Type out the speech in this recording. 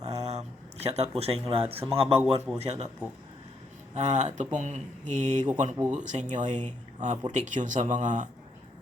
Shout out po sa inyo lahat. Sa mga baguhan po, shout out po. Ito pong ikukuhan po sa inyo ay protection sa mga